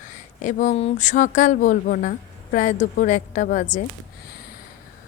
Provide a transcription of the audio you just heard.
এবং সকাল বলবো না, প্রায় দুপুর 1টা বাজে।